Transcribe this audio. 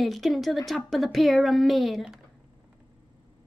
Getting to the top of the pyramid.